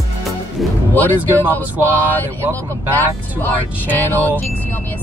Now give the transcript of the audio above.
What is good, Marble Squad, and welcome back to our channel. Jinx, you owe me a